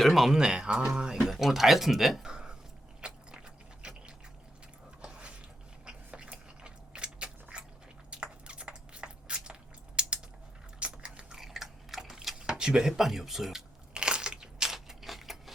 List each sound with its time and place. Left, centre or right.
0.0 s speech: centre
0.3 s speech: centre
2.3 s a sound: centre
7.5 s biting: right
8.1 s a sound: right
10.8 s biting: right
11.3 s biting: centre
12.4 s speech: centre
13.9 s crunch: centre